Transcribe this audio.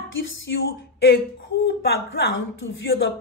Gives you a cool background to view the